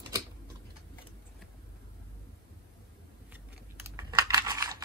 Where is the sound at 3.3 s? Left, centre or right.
Centre.